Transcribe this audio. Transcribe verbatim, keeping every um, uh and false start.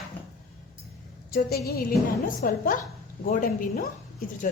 ಜೊತೆಗೆ ಇಲ್ಲಿ ನಾನು ಸ್ವಲ್ಪ ಗೋಡಂಬಿನೂ ಇದ್ರ ಜೊತೆ.